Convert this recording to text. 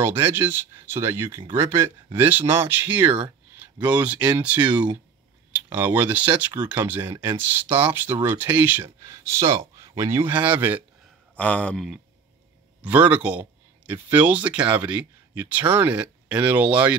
Edges so that you can grip it. This notch here goes into where the setscrew comes in and stops the rotation. So when you have it vertical, it fills the cavity, you turn it, and it'll allow you